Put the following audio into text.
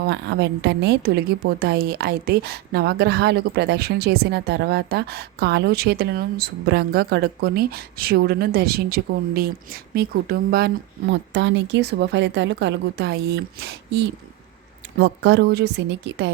వెంటనే తొలగిపోతాయి. అయితే నవగ్రహాలకు ప్రదక్షిణ చేసిన తర్వాత కాలు చేతులను శుభ్రంగా కడుక్కొని శివుడును దర్శించుకోండి. మీ కుటుంబాన్ని మొత్తానికి శుభ ఫలితాలు కలుగుతాయి. ఈ ఒక్కరోజు శనికి.